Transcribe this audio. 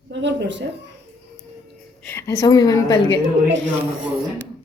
ಸೌಮಿ ಮನ್ಪಲ್ಗೆ.